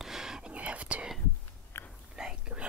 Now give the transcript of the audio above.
And you have to like.